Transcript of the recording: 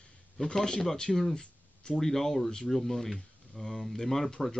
It'll cost you about $240 real money. They might have